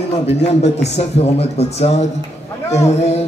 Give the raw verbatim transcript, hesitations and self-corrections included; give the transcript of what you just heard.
בניין בית הספר עומד בצד, ערב.